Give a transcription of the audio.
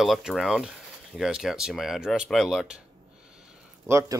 I looked around. You guys can't see my address, but I looked. Looked and